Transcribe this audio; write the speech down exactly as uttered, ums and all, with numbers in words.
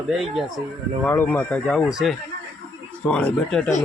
બેસી ગયા છે અને વાળુમાં કંઈક આવું છે. સોળે બટેટાનું.